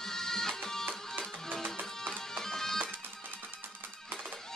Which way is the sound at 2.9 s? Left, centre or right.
Right.